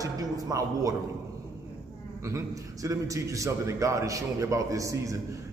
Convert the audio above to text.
To do with my watering. Mm-hmm. So let me teach you something that God has shown me about this season.